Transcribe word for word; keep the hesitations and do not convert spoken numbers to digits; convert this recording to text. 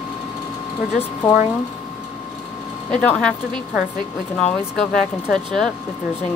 We're just pouring. It don't have to be perfect. We can always go back and touch up if there's any.